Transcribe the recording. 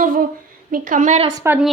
Znowu mi kamera spadnie.